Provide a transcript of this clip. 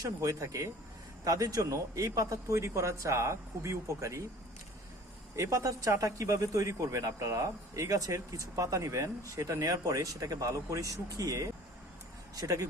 হয়ে থাকে তাদের জন্য এই পাতা তৈরি করা চা খুবই উপকারী। এই পাতার চাটা কিভাবে তৈরি করবেন আপনারা? এই গাছের কিছু পাতা নেবেন, সেটা নেয়ার পরে সেটাকে ভালো করে শুকিয়ে সেটাকে